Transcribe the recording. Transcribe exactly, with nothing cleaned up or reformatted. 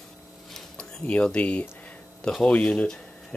You know, the the whole unit.